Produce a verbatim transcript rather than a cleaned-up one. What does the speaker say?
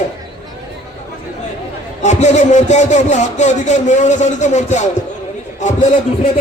आपला जो मोर्चा आहे तो आपला हक्क अधिकार मिळवण्यासाठीचा मोर्चा आहे. आपल्याला दुसऱ्या.